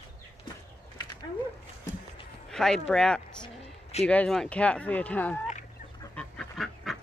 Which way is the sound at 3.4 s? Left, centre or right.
Left.